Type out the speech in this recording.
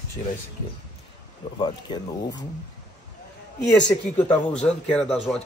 Tirar esse aqui, provado que é novo. E esse aqui que eu estava usando, que era da Zod.